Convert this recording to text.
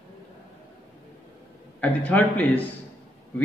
At the third place, we